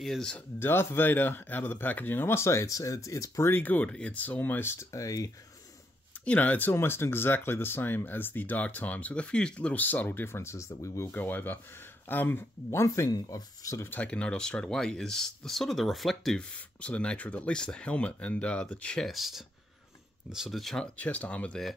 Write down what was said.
Is Darth Vader out of the packaging. I must say it's pretty good. It's almost a, you know, it's almost exactly the same as the Dark Times, with a few little subtle differences that we will go over. One thing I've sort of taken note of straight away is the sort of the reflective sort of nature of at least the helmet and the chest, the sort of chest armor there.